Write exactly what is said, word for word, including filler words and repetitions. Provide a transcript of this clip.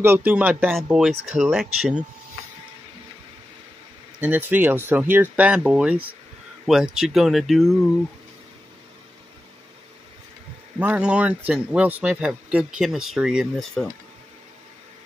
Go through my Bad Boys collection in this video. So here's Bad Boys. What you gonna do? Martin Lawrence and Will Smith have good chemistry in this film.